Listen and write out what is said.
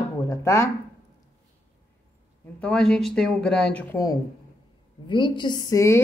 Largura, tá? Então, a gente tem o grande com 26.